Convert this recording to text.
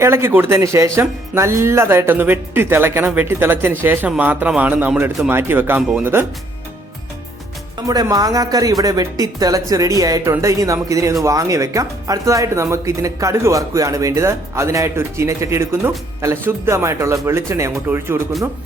ഇളക്കി കൊടുത്തതിന് ശേഷം നല്ലതായിട്ടൊന്ന് വെട്ടി തിളയ്ക്കണം. വെട്ടി തിളച്ചതിന് ശേഷം മാത്രമാണ് നമ്മളെടുത്ത് മാറ്റി വെക്കാൻ പോകുന്നത്. നമ്മുടെ മാങ്ങാക്കറി ഇവിടെ വെട്ടി തിളച്ച് റെഡി ആയിട്ടുണ്ട്. ഇനി നമുക്കിതിനെ ഒന്ന് വാങ്ങി വെക്കാം. അടുത്തതായിട്ട് നമുക്ക് ഇതിനെ കടുക് വറുക്കുകയാണ് വേണ്ടത്. അതിനായിട്ടൊരു ചീനച്ചട്ടി എടുക്കുന്നു. നല്ല ശുദ്ധമായിട്ടുള്ള വെളിച്ചെണ്ണ അങ്ങോട്ട് ഒഴിച്ചു കൊടുക്കുന്നു.